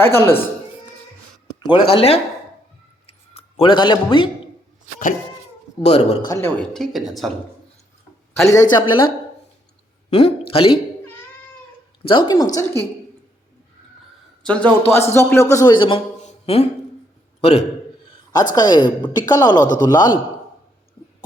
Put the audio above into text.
काय खाल्लंस? गोळ्या खाल्ल्या? गोळ्या खाल्ल्या बुबी? खाल, बरं बरं, खाल्ल्या होय. ठीक आहे ना, चालेल. खाली जायचं आपल्याला? हं? खाली जाऊ की मग, चल की, चल जाऊ. तू असं झोपल्यावर कसं व्हायचं मग? हं? बरे, आज काय टिक्का लावला होता तू लाल?